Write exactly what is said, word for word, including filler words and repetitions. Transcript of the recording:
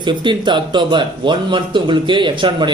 Fifteenth October one month உங்களுக்கு extend பண்ணி.